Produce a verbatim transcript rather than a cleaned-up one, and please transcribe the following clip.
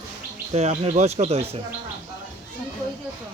তো আপনার বয়স কত হয়েছে?